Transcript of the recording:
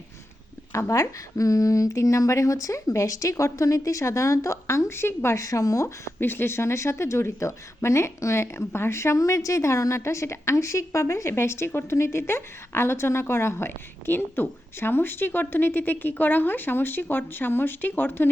আবার 3 নম্বরে হচ্ছে ব্যষ্টিক অর্থনীতি সাধারণত আংশিক ভারসাম্য বিশ্লেষণের সাথে জড়িত। মানে ভারসাম্যের যে ধারণাটা সেটা আংশিকভাবে ব্যষ্টিক অর্থনীতিতে আলোচনা করা হয়, কিন্তু সামষ্টিক অর্থনীতিতে কি করা হয়? সামষ্টিক অর্থনীতি।